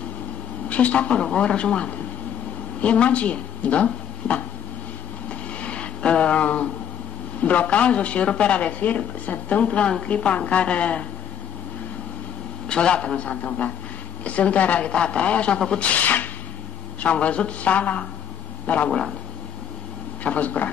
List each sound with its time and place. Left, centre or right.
0.7 s speech: left
5.6 s a sound: left
7.4 s speech: left
12.6 s speech: centre
20.2 s speech: left